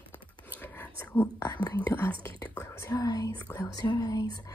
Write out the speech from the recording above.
So I'm going to ask you to close your eyes, close your eyes.